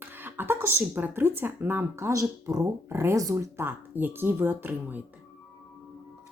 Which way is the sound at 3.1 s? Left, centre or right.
Right.